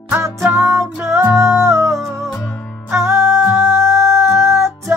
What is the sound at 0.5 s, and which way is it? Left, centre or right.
Music, right.